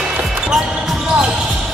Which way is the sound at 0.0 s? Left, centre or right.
Centre.